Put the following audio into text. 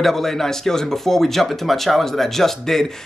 AA9 Skills, and before we jump into my challenge that I just did,